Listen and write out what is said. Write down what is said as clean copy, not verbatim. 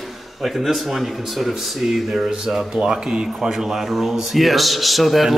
Like in this one, you can sort of see there's blocky quadrilaterals here. Yes, so that